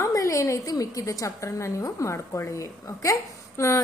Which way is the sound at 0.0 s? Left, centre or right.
Left.